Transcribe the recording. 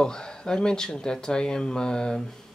I mentioned that I am